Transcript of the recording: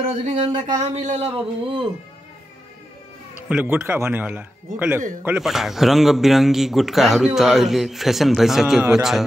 रजनीगंधा कहाँ मिलेला बाबू? उसले गुटखा भन्यो होला। कसले पठाएको? रङ्गबिरङ्गी गुटखाहरू त अहिले फेसन भइसकेको छ।